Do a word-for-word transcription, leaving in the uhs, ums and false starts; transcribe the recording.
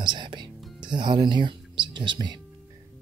That's happy. Is it hot in here? Is it just me?